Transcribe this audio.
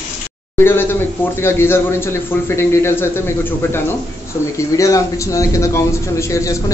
వీడియోలో అయితే మీకు పూర్తిగా గీజర్ గురించి full fitting details అయితే మీకు చూపెట్టాను. సో మీకు ఈ వీడియోలో అనిపించిందని కింద కామెంట్ సెక్షన్లో షేర్ చేసుకోండి.